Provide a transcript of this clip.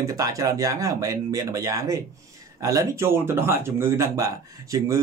កត្តាច្រើនយ៉ាង មិនមែនមានតែមួយយ៉ាងទេ។ ឥឡូវនេះចូលទៅដល់ជំងឺហ្នឹង បាទ ជំងឺ។